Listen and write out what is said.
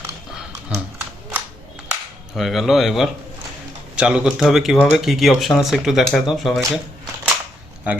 হ্যাঁ, হয়ে গেল। এবার চালু করতে হবে কিভাবে, কি কি অপশান আছে একটু দেখা দাও সবাইকে। আগে।